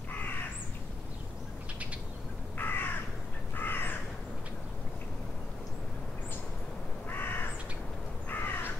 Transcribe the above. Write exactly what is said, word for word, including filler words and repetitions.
(no speech)